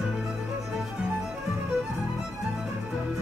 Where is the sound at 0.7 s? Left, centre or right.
Centre.